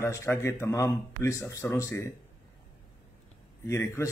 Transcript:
महाराष्ट्र के तमाम पुलिस अफसरों से ये रिक्वेस्ट।